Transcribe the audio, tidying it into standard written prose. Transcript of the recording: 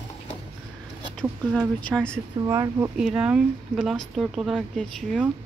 Çok güzel bir çay seti var. Bu İrem Glass 4 olarak geçiyor.